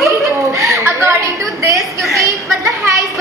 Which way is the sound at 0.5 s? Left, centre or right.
Right.